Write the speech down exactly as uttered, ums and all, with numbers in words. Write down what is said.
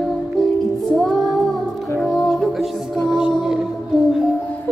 It's all.